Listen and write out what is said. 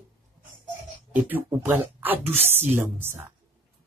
Epi ou pral adousi lanmou sa.